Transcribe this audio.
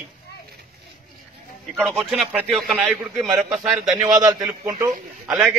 ఇక్కడికి వచ్చిన ప్రతి ఒక్క నాయకుడికి మరొకసారి ధన్యవాదాలు తెలుపుకుంటూ, అలాగే.